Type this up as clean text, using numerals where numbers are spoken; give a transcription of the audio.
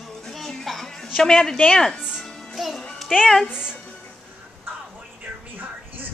Show me how to dance. Dance.